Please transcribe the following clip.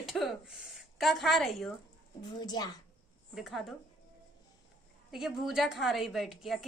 तो क्या खा रही हो? भूजा। दिखा दो। देखिए भूजा खा रही बैठ के।